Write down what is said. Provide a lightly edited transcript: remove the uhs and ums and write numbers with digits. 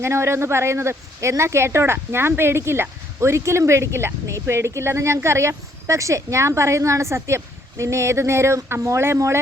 ഇങ്ങനെ ഓരോന്ന് പറയുന്നത്? എന്നാ കേട്ടോടാ, ഞാൻ പേടിക്കില്ല, ഒരിക്കലും പേടിക്കില്ല. നീ പേടിക്കില്ലെന്ന് ഞങ്ങൾക്കറിയാം. പക്ഷേ ഞാൻ പറയുന്നതാണ് സത്യം. നിന്നെ ഏത് നേരവും മോളെ മോളെ.